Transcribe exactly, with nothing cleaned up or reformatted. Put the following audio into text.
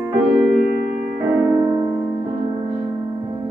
(no speech)